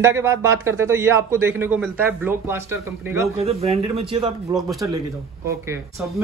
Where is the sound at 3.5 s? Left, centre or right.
Centre.